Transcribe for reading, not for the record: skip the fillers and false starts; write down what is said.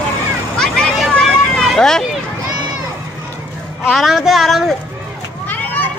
आराम से, आराम से।